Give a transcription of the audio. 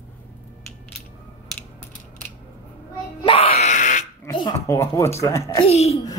What was that?